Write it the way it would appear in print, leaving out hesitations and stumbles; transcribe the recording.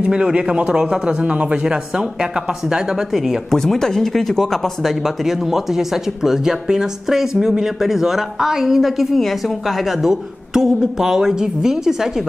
Melhoria que a Motorola está trazendo na nova geração é a capacidade da bateria, pois muita gente criticou a capacidade de bateria do Moto G7 Plus de apenas 3.000 mAh, ainda que viesse com um carregador Turbo Power de 27